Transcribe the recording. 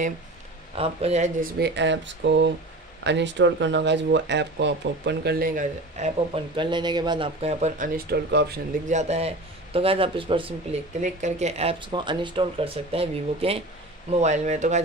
आपको जो है जिस भी ऐप्स को अनइंस्टॉल करना होगा वो ऐप को आप ओपन कर लेंगे। ऐप ओपन कर लेने के बाद आपको यहाँ पर अनइंस्टॉल का ऑप्शन दिख जाता है। तो गाइस आप इस पर सिंपली क्लिक करके ऐप्स को अनइंस्टॉल कर सकते हैं वीवो के मोबाइल में। तो गाइस।